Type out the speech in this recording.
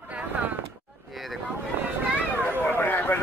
ये देखो।